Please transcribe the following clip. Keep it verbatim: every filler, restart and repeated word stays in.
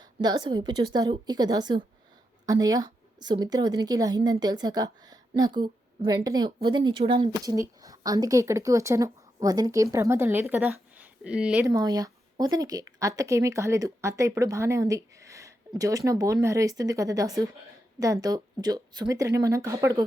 దాసు వైపు చూస్తారు. ఇక దాసు, అన్నయ్య, సుమిత్ర వదినికి ఇలా అయిందని తెలిసాక నాకు వెంటనే వదిన్ని చూడాలనిపించింది, అందుకే ఇక్కడికి వచ్చాను. వదినికి ఏం ప్రమాదం లేదు కదా? లేదు మావయ్య, వదినికి అత్తకేమీ కాలేదు, అత్త ఇప్పుడు బాగానే ఉంది. జ్యోత్స్న బోన్ మ్యారో ఇస్తుంది కదా దాసు, దాంతో జో సుమిత్రని మనం కాపాడుకో.